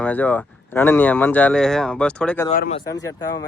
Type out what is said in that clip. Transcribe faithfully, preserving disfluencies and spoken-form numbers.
અમે જો રણની મંજા લે હે. બસ થોડીક જ વારમાં સનસેટ થવામાં.